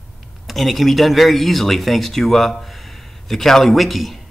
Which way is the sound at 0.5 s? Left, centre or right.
Centre.